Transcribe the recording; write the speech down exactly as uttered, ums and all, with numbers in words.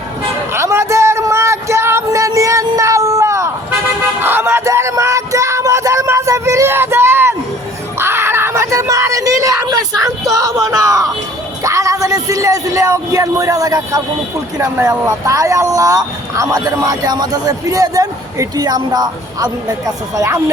আমাদের মাকে আপনি নিয়েন না আল্লাহ, আমাদের মাকে আমাদের মাঝে ফিরিয়ে দেন। আর আমাদের মারে নিলে আমরা শান্ত হব না। কারা জানে চিল্লে চিল্লে অজ্ঞান মইরা জায়গা, কার কোনো কুল কিনার নাই আল্লাহ। তাই আল্লাহ আমাদের মাকে আমাদের কাছে ফিরিয়ে দেন, এটি আমরা আপনার কাছে চাই। আপনি।